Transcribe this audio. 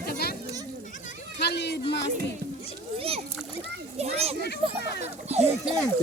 খালি মাছি। কি কি?